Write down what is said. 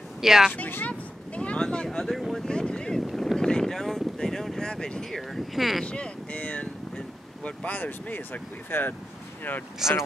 Yeah. On the other one they do. They don't have it here. And what bothers me is like we've had, you know, I don't